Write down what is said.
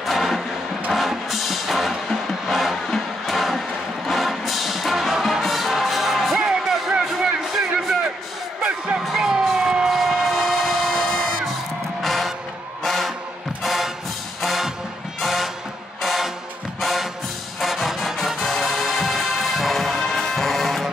Where are my graduating seniors at? Make some noise!